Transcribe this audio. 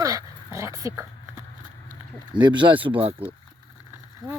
Рексик. Не обіжай собаку.